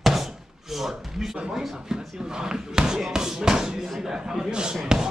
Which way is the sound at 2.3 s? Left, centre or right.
Centre.